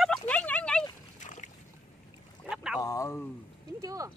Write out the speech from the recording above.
Nhảy nhảy nhảy. Lóc đầu. Dính chưa?